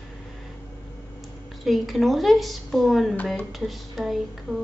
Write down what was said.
So you can also spawn motorcycles.